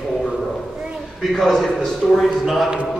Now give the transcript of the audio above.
Older brother. Because if the story does not include